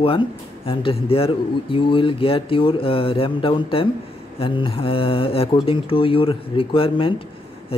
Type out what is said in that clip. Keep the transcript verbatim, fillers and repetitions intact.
One, and there you will get your uh, ramp down time, and uh, according to your requirement.